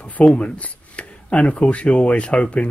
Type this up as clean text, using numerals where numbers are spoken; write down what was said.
performance. And of course, you're always hoping